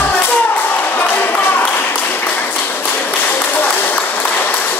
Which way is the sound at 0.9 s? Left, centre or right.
Left.